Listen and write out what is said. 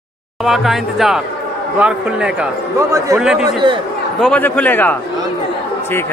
बाबा का इंतजार द्वार खुलने का। खुलने दीजिए, 2 बजे खुलेगा, ठीक है।